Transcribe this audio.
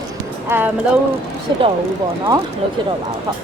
အဲမလုပ်ဖြစ်တော့ဘူးပေါ့နော်မလုပ်ဖြစ်တော့ပါဘူးဟုတ်။